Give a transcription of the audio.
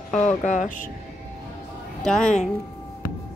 Oh gosh. Dang.